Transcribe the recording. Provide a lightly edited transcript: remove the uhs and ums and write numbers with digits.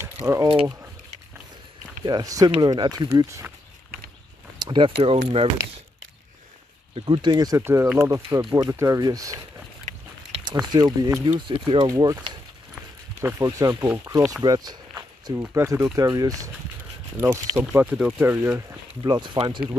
Are all similar in attributes. They have their own merits. The good thing is that a lot of border terriers are still being used if they are worked. So for example, crossbred to Patterdale Terriers, and also some Patterdale Terrier blood finds its